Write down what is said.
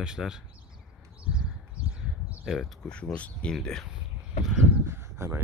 Arkadaşlar. Evet, kuşumuz indi. Hemen.